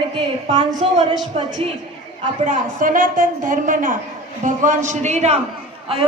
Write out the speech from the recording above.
કે 500 વર્ષ પછી આપણા સનાતન ધર્મના ભગવાન શ્રીરામ.